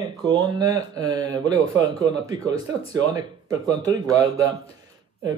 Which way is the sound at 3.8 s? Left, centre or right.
Centre.